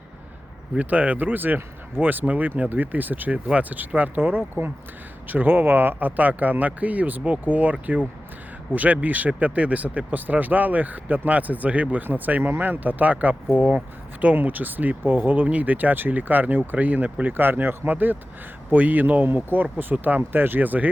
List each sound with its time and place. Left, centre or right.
0.8 s speech: right